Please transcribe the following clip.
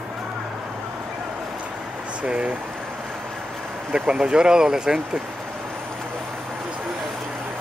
Sí. De cuando yo era adolescente.